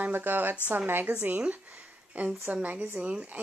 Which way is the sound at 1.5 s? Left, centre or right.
Right.